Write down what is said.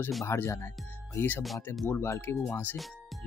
उसे बाहर जाना है। और ये सब बातें बोल बाल के वो वहाँ से।